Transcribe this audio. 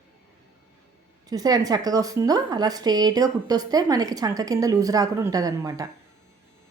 చూసారా ఎంత చక్కగా వస్తుందో? అలా స్ట్రేట్గా కుట్టొస్తే మనకి చంక కింద లూజ్ రాకుండా ఉంటుంది అనమాట.